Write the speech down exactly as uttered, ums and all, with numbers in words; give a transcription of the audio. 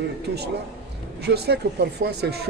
Tout cela. Je sais que parfois c'est chaud.